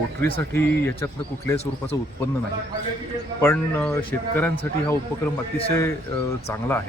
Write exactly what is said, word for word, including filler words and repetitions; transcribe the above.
रोटरीसाठी याच्यातनं कुठल्याही स्वरूपाचं उत्पन्न नाही, पण अ, शेतकऱ्यांसाठी हा उपक्रम अतिशय अ, चांगला आहे.